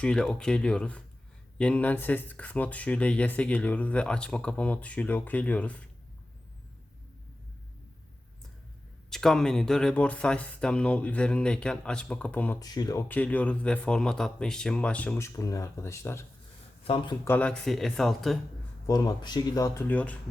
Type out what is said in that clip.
Tuşuyla okeyliyoruz. Yeniden ses kısma tuşuyla Yes'e geliyoruz ve açma kapama tuşuyla okeyliyoruz. Çıkan menüde Reboot System Now üzerindeyken açma kapama tuşuyla okeyliyoruz ve format atma işlemi başlamış bulunuyor arkadaşlar. Samsung Galaxy S6 format bu şekilde atılıyor.